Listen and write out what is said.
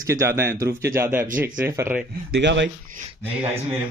इसके ज्यादा हैं, ध्रुव के ज्यादा है, अभिषेक से फर्रे। दिखा भाई। नहीं गाइस मेरे।